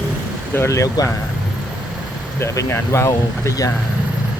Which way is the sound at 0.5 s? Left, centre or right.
Left.